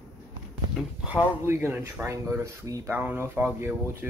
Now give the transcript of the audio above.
I'm probably gonna try and go to sleep. I don't know if I'll be able to.